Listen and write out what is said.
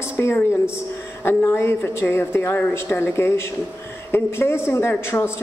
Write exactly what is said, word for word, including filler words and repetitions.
Experience and naivety of the Irish delegation in placing their trust.